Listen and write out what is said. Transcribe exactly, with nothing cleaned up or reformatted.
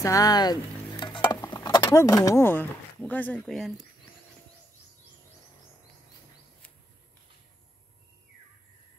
Sag. Huwag mo. Hugasan ko yan.